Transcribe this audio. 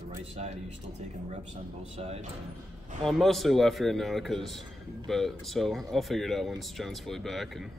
The right side, are you still taking reps on both sides? I'm mostly left right now, so I'll figure it out once John's fully back and.